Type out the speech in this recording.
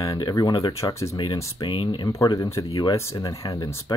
And every one of their chucks is made in Spain, imported into the US, and then hand inspected.